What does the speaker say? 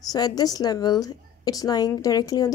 So at this level, it's lying directly on the